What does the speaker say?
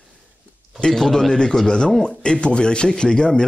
Et pour donner les codes bâtons, et pour vérifier que les gars